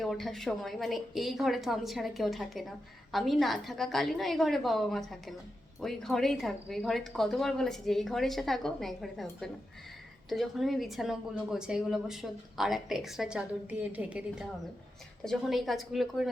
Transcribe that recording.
ওঠার সময় মানে এই ঘরে তো আমি ছাড়া কেউ থাকে না, আমি না থাকাকালীনও এই ঘরে বাবা মা থাকে না, ওই ঘরেই থাকবে। এই ঘরে কতবার বলেছি যে এই ঘরে এসে থাকো না, এই ঘরে থাকবে না। তো যখন আমি বিছানাগুলো গোছাই, এগুলো অবশ্য আর একটা এক্সট্রা চাদর দিয়ে ঢেকে দিতে হবে। তো যখন এই কাজগুলো করি না।